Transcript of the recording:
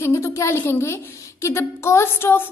तो क्या लिखेंगे कि the cost of